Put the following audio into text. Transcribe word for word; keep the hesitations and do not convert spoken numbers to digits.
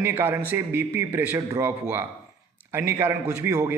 अन्य कारण से BP pressure drop हुआ, अन्य कारण कुछ भी हो गया।